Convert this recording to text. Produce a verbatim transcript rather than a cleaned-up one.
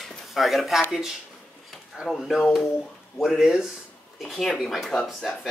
All right, I got a package. I don't know what it is. It can't be my cups that